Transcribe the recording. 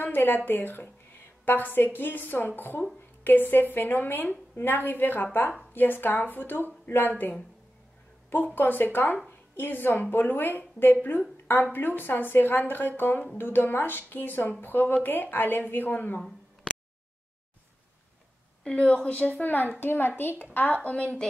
De la Terre, parce qu'ils ont cru que ce phénomène n'arrivera pas jusqu'à un futur lointain. Pour conséquent, ils ont pollué de plus en plus sans se rendre compte du dommage qu'ils ont provoqué à l'environnement. Le réchauffement climatique a augmenté.